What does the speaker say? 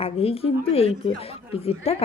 আগেই কিন্তু এই টিকিটটা।